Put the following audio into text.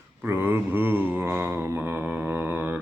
প্রভু আমার।